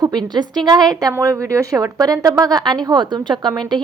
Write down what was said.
खूप इंटरेस्टिंग आहे, त्यामुळे व्हिडिओ शेवटपर्यंत बघा आणि हो, तुमच्या कमेंटही.